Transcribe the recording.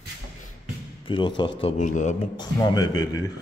Bir otaq da burada. Bu kuxna mebeli.